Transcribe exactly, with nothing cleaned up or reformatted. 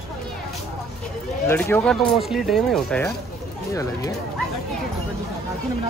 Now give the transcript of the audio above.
लड़कियों का तो मोस्टली डे में होता है यार, ये अलग ही है।